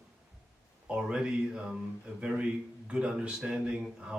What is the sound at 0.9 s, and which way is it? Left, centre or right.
A man's voice, centre.